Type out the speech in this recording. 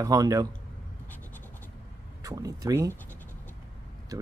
Hondo. 23.